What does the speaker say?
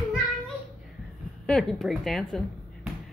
Are you breakdancing?